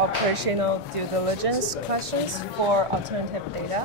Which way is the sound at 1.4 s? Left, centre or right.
Right.